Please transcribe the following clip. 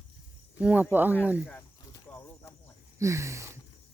งัวพอองุ่น